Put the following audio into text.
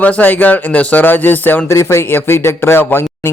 விவசாயிகள் இந்த ஸ்வராஜ் 735 FE டிராக்டரை வாங்கி.